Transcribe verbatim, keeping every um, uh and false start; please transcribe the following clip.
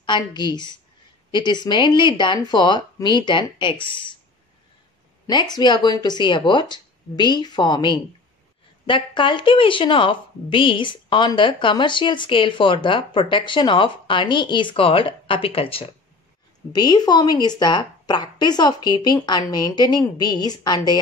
And geese. It is mainly done for meat and eggs. Next, we are going to see about bee farming. The cultivation of bees on the commercial scale for the protection of honey is called apiculture. Bee farming is the practice of keeping and maintaining bees and their